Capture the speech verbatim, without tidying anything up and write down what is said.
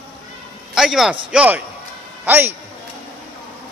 はい、行きます。よい。はい。